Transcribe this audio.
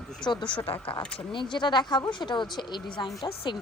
1400 টাকা। আচ্ছা, নেক্সট যেটা দেখাবো সেটা হচ্ছে এই ডিজাইনটা, সেম।